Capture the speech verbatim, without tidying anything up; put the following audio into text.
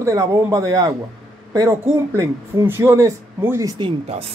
De la bomba de agua, pero cumplen funciones muy distintas.